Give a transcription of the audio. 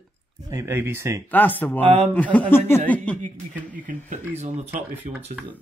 ABC. That's the one. And then you know you can put these on the top if you want to.